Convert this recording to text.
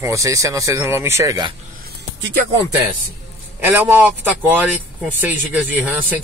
Com vocês, senão vocês não vão me enxergar. O que que acontece? Ela é uma octa-core com 6 GB de RAM,